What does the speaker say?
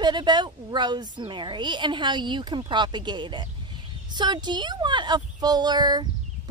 Bit about rosemary and how you can propagate it. So do you want a fuller,